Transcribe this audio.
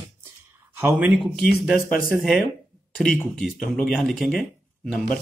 How many cookies does Perseus have? 3 cookies. तो हम लोग यहाँ लिखेंगे नंबर।